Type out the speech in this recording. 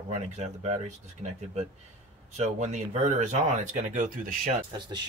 Running because I have the batteries disconnected, but so when the inverter is on, it's going to go through the shunt. That's the